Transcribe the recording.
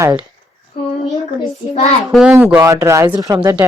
Whom you crucified. Whom God raised from the dead.